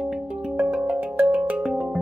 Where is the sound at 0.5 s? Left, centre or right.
Centre.